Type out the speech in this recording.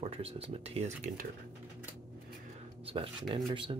Fortresses, Matthias Ginter. Sebastian Andersson.